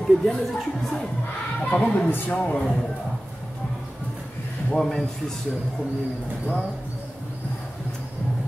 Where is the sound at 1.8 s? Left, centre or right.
Left.